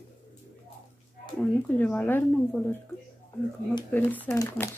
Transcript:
இன்னும் கொஞ்சம் வளரணும் போல இருக்குது. அதுக்கு ரொம்ப பெருசாக இருக்கும்.